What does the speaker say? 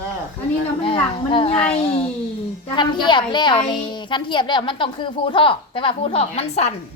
อันนี้นะมันหลังมันใหญ่ คันเทียบแล้วนี่คันเทียบแล้วมันต้องคือภูทอก แต่ว่าภูทอกมันสั่น